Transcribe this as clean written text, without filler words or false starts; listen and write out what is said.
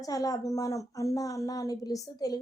చాలా అభిమానం. అన్నా అన్నా అని పిలుస్తూ తెలుగు.